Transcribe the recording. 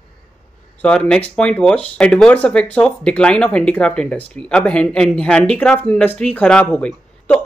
So our next point was adverse effects of decline of handicraft industry. अब handicraft industry खराब हो गई तो।